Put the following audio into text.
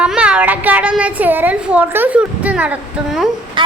അമ്മ അവിടെ കിടന്ന ചെയറിൽ ഫോട്ടോഷൂട്ട് നടത്തുന്നു.